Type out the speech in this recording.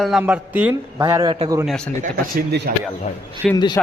Number 3 ভাই আরো একটা গরু নিয়ে আসছেন দেখতে পাচ্ছি। সিন্ধি শাহিওয়াল ভাই। সিন্ধি।